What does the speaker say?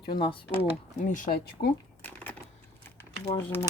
У нас у мішечку. Важимо.